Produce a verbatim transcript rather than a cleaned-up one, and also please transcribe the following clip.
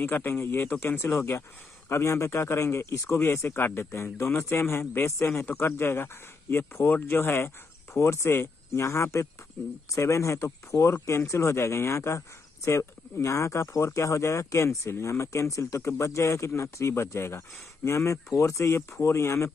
काटेंगे, ये तो कैंसिल हो गया। अब यहाँ पे क्या करेंगे, इसको भी ऐसे काट देते हैं, दोनों सेम है, बेस सेम है तो कट जाएगा। ये फोर जो है, फोर से यहाँ पे सेवन है तो फोर कैंसिल हो जाएगा, यहाँ का से यहाँ का फोर क्या हो जाएगा कैंसिल, यहाँ में कैंसिल तो बच जाएगा कितना, थ्री बच जाएगा। यहाँ में फोर से ये फोर, यहाँ में।